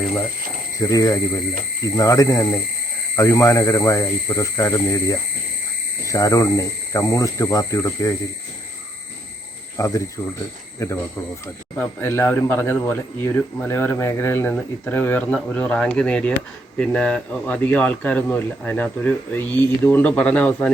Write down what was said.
ചെറിയ കാര്യമല്ല. ഈ നാടിന് തന്നെ അഭിമാനകരമായ ഈ പുരസ്കാരം നേടിയ ഷാരോണിനെ കമ്മ്യൂണിസ്റ്റ് പാർട്ടിയുടെ പേരിൽ ആദരിച്ചുകൊണ്ട് എൻ്റെ വാക്കുകൾ അവസാനിച്ചു. എല്ലാവരും പറഞ്ഞതുപോലെ ഈ ഒരു മലയോര മേഖലയിൽ നിന്ന് ഇത്ര ഉയർന്ന ഒരു റാങ്ക് നേടിയ പിന്നെ അധികം ആൾക്കാരൊന്നുമില്ല. അതിനകത്തൊരു ഇതുകൊണ്ട് പഠനം അവസാനിച്ചു.